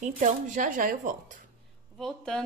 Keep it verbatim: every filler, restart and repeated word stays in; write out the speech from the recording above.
Então, já já eu volto. Voltando.